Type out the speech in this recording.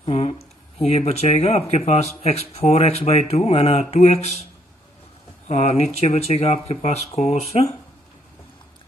ये बचेगा आपके पास x 4x by 2 minus 2x और नीचे बचेगा आपके पास कोस।